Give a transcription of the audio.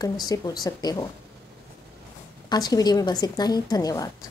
कर मुझसे पूछ सकते हो। आज की वीडियो में बस इतना ही। धन्यवाद।